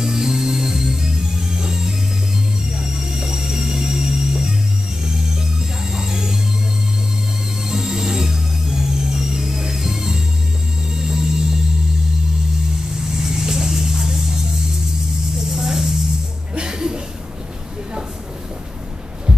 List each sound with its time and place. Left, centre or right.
0.0 s music: centre
5.9 s music: right
7.6 s music: centre
13.1 s vehicle: centre
15.5 s a sound: centre
16.5 s music: right